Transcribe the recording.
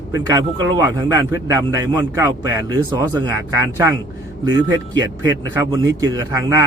เป็นการพบกันระหว่างทางด้านเพชรดำไดมอนด์98 หรือสอสง่าการช่าง หรือเพชรเกียรติเพชรนะครับ วันนี้เจอทางด้าน